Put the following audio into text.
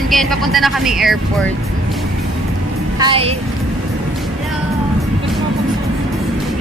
Ngayon, papunta na kaming airport. Hi! Hello!